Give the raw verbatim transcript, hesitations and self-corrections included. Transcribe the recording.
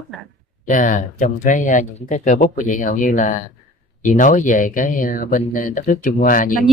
Yeah, trong cái những cái cơ bút của chị hầu như là chị nói về cái bên đất nước Trung Hoa nhiều.